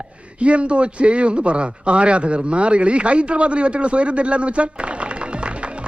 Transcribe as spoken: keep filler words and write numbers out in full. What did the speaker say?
എന്തോ ചെയ്യുമെന്ന് പറ. ആരാധകർ നാറികൾ. ഈ ഹൈദരാബാദിൽ ഇവറ്റകൾ സ്വയം തരില്ല എന്ന് വെച്ചാൽ.